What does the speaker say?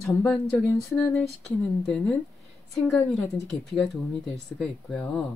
전반적인 순환을 시키는 데는 생강이라든지 계피가 도움이 될 수가 있고요.